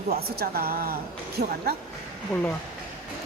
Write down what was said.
왔었잖아. 기억 안 나? 몰라.